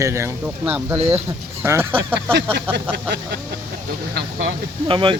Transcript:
เฮ็ดหยัง ตกน้ำทะเล ฮะ ตกน้ำคลอง มาเบิ่ง